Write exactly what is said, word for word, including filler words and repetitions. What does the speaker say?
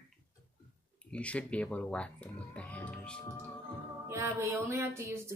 You should be able to whack them with the hammers. Yeah, but you only have to use the